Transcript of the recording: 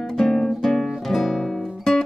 (no speech)